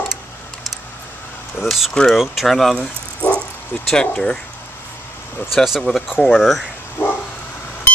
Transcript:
With a screw, turn on the detector. We'll test it with a quarter.